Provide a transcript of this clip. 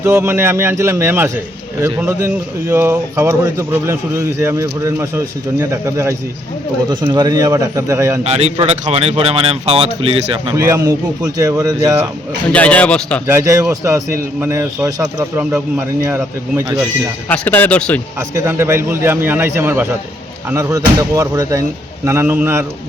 তো মানে আমি আনছিলাম মে মাসে, এই 15 দিন খাওয়ার পরে তো প্রবলেম শুরু হয়ে গেছে। আমি পরের মাসে শিলচর নিয়ে ডাক্তার দেখাইছি, তো গত শনিবারে নিয়ে আবার ডাক্তার দেখাই আনছি। আর এই প্রোডাক্ট খাওয়ানোর পরে মানে পাওয়াত ফুলে গেছে আপনার? ফুলিয়া মুখও ফুলছে, এবারে যা যায় যায় অবস্থা। যাই যাই অবস্থা আছিল, মানে 6-7 রাত্র আমরা মারি নিয়ে রাত্রে ঘুমাইতে পারছি না। আজকে তারে ধরছই? আজকে তান্ডে বাইল বুল দিয়ে আমি আনাইছি আমার বাসাতে। আনার পরে তান্ডে কোয়ার পরে তাই নানা নমুনার।